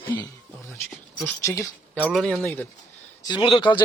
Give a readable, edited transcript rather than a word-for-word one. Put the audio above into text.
Oradan çık. Dur çekil. Yavruların yanına gidelim. Siz burada kalacak.